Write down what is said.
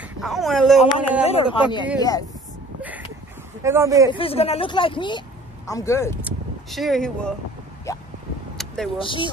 I want a little I want a little onion. Yes. They're gonna be. If he's gonna look like me, I'm good. Sure, he will. Yeah. They will. She.